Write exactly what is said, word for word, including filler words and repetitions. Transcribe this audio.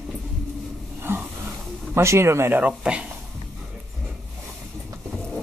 Maskinrummet är där uppe.